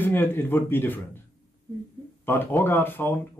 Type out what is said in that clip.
It would be different. But Aagard found